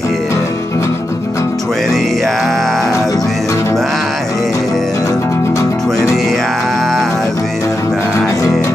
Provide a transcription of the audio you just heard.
Head. 20 eyes in my head. 20 eyes in my head.